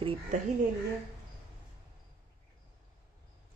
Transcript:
करीब दही ले लिया।